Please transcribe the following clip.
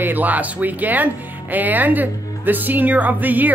Last weekend, and the Senior of the Year.